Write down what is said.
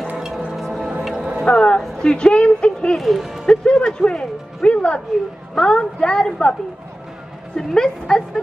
To James and Katie, the Tuba Twins, we love you. Mom, Dad, and Buffy. To Miss